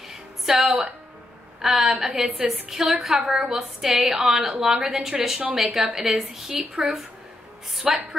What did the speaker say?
So, okay, it says killer cover will stay on longer than traditional makeup. It is heat proof, sweat proof.